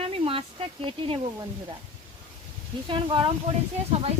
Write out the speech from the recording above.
আমি মাছটা কেটে নেব বন্ধুরা। ভীষণ গরম পড়েছে, সবাই।